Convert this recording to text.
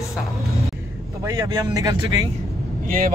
साथ। तो भाई अभी हम निकल चुके हैं। ये।